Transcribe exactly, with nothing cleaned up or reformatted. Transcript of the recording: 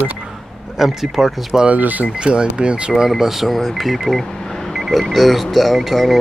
Empty parking spot. I just didn't feel like being surrounded by so many people. But there's downtown.